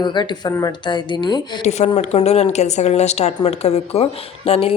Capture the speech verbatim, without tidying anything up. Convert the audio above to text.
ಇವಾಗ ಟಿಫನ್ ಮಾಡ್ತಾ ಇದ್ದೀನಿ. ಟಿಫನ್ ಮಾಡ್ಕೊಂಡು ನನ್ನ ಕೆಲಸಗಳನ್ನ ಸ್ಟಾರ್ಟ್ ಮಾಡ್ಕೋಬೇಕು. ನಾನಿಲ್ಲಿ.